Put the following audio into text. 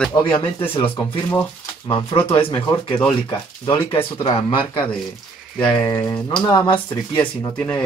Obviamente se los confirmo, Manfrotto es mejor que Dolica. Dolica es otra marca de no nada más tripiés, sino tiene